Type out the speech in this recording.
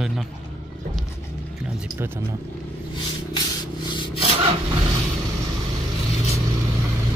Nó zipper nó.